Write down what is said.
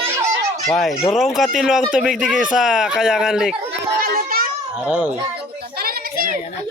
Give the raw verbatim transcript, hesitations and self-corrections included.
Bye. Durong katilo ang tubig digi sa Kayangan Lake. Aroy.